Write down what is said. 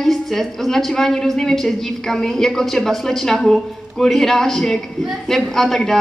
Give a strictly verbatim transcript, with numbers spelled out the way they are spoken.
Z cest, označování různými přezdívkami, jako třeba slečna Hu, kvůli hrášek nebo a tak dále.